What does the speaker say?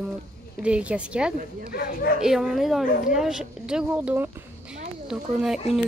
des cascades. Et on est dans le village de Gourdon. Donc on a une